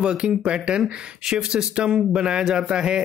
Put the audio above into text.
Working pattern, shift system बनाया जाता है।